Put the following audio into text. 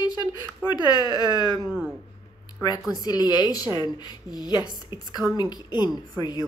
For the reconciliation. Yes, it's coming in for you.